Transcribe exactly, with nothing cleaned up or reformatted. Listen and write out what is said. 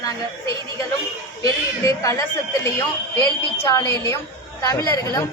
நாங்கள் செய்திகளும் வெளியிட்டு கலசத்திலையும் வேள்விச்சாலையிலையும் தமிழர்களும்.